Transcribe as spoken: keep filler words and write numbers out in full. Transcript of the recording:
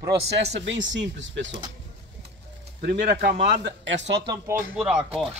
Processo é bem simples, pessoal. Primeira camada é só tampar os buracos, ó.